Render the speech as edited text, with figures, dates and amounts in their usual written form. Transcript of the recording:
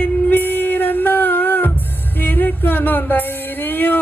வீரன்னா இருக்கணும் தைரியம்.